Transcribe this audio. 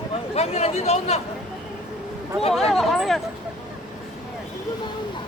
광민아, 니도 온나?